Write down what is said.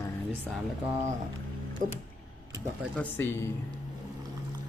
นี่สามแล้วก็ ปุ๊บ ต่อไปก็สี่